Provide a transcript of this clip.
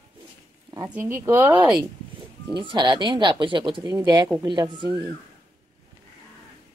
আর চিংড়ি কই? চিংড়ি সারাদিন গা পয়সা করছে। চিংড়ি দেখ, কোকিল ডাকছে চিংড়ি।